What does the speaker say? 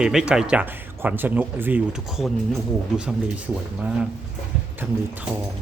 ไม่ไกลจากขวัญชนกวิวทุกคน โอ้โห ดูทำเลสวยมาก ทำเลทอง